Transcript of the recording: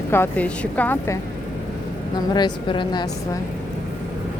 Чекати і чекати. Нам рейс перенесли.